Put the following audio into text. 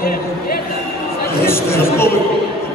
Я считаю,